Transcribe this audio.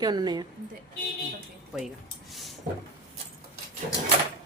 ఇంకేమైనా ఉన్నాయా? అంతే. పోయిగా.